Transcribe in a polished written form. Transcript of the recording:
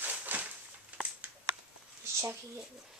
He's checking it.